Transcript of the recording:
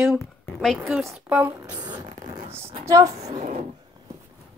My Goosebumps stuff.